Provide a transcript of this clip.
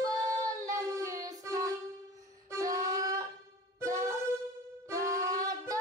Krishna.